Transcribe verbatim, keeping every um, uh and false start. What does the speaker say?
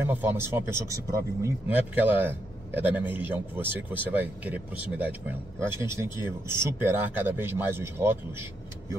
Mesma forma, se for uma pessoa que se prove ruim, não é porque ela é da mesma religião que você que você vai querer proximidade com ela. Eu acho que a gente tem que superar cada vez mais os rótulos e